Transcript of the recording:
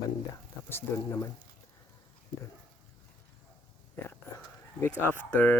Banda. Tapos doon naman. Doon. Yeah. Week after.